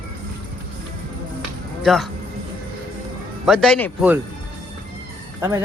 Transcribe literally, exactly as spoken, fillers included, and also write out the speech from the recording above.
જા, બધાય નહીં, ફૂલ. તમે.